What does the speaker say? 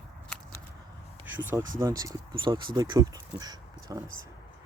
Şu saksıdan çıkıp bu saksıda kök tutmuş bir tanesi.